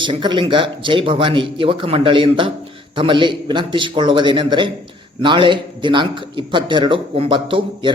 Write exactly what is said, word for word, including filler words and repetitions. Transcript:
ಶಂಕರಲಿಂಗ ಜೈ ಭವಾನಿ ಯುವಕ ಮಂಡಳಿಯಿಂದ ತಮ್ಮಲ್ಲಿ ವಿನಂತಿಸಿಕೊಳ್ಳುವುದೇನೆಂದರೆ, ನಾಳೆ ದಿನಾಂಕ ಇಪ್ಪತ್ತೆರಡು ಒಂಬತ್ತು.